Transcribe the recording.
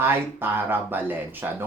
Kay Tarah Valencia, no?